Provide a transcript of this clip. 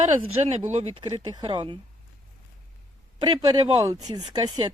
Зараз вже не було відкритих ран. При перевалці з касет.